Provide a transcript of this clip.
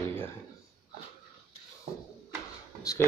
गया है। इसके।